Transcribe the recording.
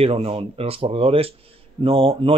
En los corredores no.